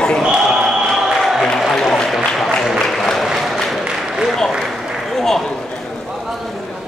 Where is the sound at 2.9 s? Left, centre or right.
Centre.